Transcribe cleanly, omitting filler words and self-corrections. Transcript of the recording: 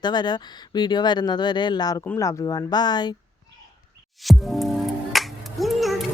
വരെ വീഡിയോ വരുന്നത് വരെ എല്ലാവർക്കും love you and by.